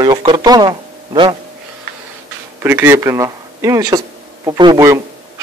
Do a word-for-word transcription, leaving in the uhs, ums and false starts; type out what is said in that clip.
Слоев картона, да, прикреплено. И мы сейчас попробуем.